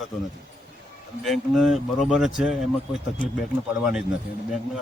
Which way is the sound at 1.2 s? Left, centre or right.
Centre.